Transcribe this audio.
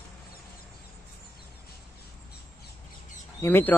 ને મિત્રો.